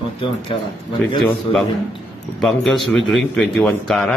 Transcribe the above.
21 karat. 21 bangles with ring, 21 karat.